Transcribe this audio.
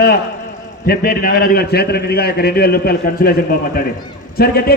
పెబ్బేటి నాగరాజు గారి చేతుల మీదుగా ఇక 2000 రూపాయలు కన్సులేషన్ బహుమతి. సరే.